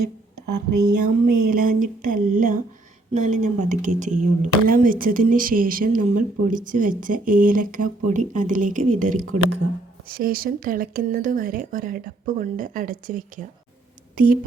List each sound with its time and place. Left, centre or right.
0.0 s speech: right
1.0 s speech: right
9.2 s speech: right
10.1 s speech: right